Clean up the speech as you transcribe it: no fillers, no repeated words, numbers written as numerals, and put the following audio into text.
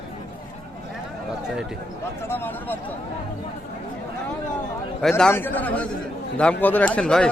বাচ্চা এটি। ভাই, দাম কত রাখছেন ভাই?